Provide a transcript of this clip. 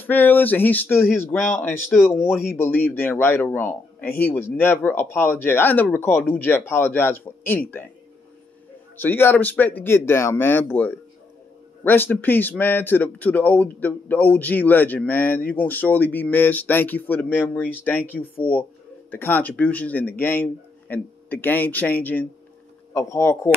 Fearless, and he stood his ground and stood on what he believed in, right or wrong. And he was never apologetic. I never recall New Jack apologizing for anything. So you got to respect the get down, man. But rest in peace, man, to the OG legend, man. You're going to sorely be missed. Thank you for the memories. Thank you for the contributions in the game and the game changing of hardcore.